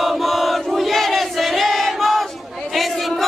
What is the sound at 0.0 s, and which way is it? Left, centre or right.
Battle cry, centre.